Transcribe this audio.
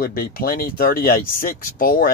Would be plenty. 38, 6, 4,